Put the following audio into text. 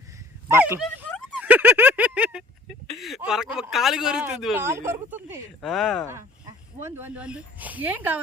బట్టలు కొరక కాలు కొరుకుతుంది మమ్మీ. కాలు కొరుకుతుంది. ఆ. వందు వందు వందు ఏం కావాలి?